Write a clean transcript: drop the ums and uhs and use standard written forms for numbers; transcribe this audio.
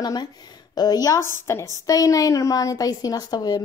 Jas, ten je stejný, normálně tady si nastavujeme.